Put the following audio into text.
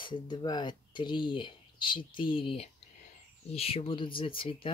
Два, три, четыре. Еще будут зацветать.